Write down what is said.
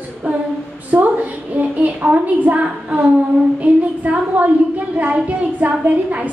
So in exam hall you can write your exam very nicely.